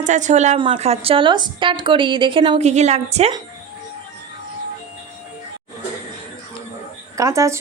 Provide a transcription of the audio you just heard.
কাঁচা ছোলার মাখা। চলো স্টার্ট করি, দেখে নাও কী কী লাগছে। কাঁচা।